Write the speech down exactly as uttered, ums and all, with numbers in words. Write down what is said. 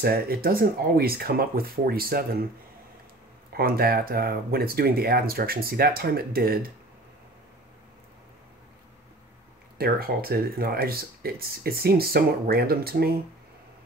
It doesn't always come up with forty-seven on that uh, when it's doing the add instruction. See, that time it did. There it halted, and I just, it's it seems somewhat random to me.